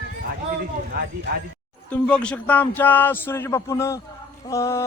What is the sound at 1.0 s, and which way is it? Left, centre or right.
Speech, right.